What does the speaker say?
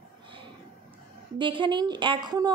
দেখে নিন, এখনও।